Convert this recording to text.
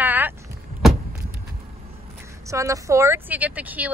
That. So on the Fords, you get the keyless.